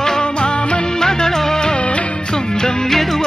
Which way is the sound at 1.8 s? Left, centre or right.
Left.